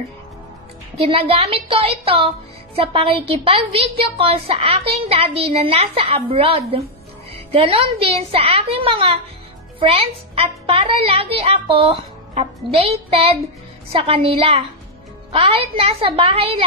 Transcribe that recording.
Ginagamit ko ito sa pakikipag-video call sa aking daddy na nasa abroad. Ganon din sa aking mga friends at para lagi ako updated sa kanila. Kahit nasa bahay.